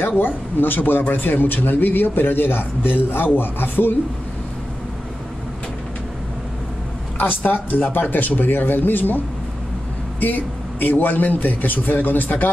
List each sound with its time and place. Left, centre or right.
0.2 s a man's voice: left
7.2 s a man's voice: left
10.2 s a man's voice: left